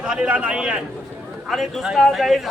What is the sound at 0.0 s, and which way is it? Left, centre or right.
Speech, centre.